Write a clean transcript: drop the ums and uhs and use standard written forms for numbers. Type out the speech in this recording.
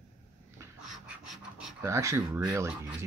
They're actually really easy.